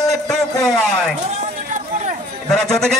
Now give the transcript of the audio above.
2 point. ಇದರ ಜೊತೆಗೆ.